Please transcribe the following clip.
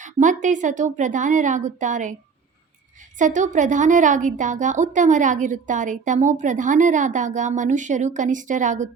ಮತ್ತೆ ಸತೋಪ್ರಧಾನರಾಗುತ್ತಾರೆ. ಸತೋಪ್ರಧಾನರಾಗಿದ್ದಾಗ ಉತ್ತಮರಾಗಿರುತ್ತಾರೆ. ತಮೋಪ್ರಧಾನರಾದಾಗ ಮನುಷ್ಯರು ಕನಿಷ್ಠರಾಗುತ್ತಾರೆ.